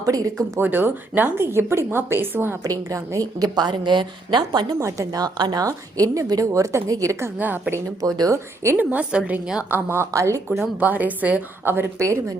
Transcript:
அப்படி இருக்கும்போது நாங்கள் எப்படிம்மா பேசுவோம் அப்படிங்கிறாங்க. இங்கே பாருங்க, நான் பண்ண மாட்டேன் தான், ஆனால் என்னை விட ஒருத்தங்க இருக்காங்க அப்படின்னு போது என்னம்மா சொல்கிறீங்க? ஆமாம், அல்லிக்குளம் வாரிசு, அவர் பேர் வந்து.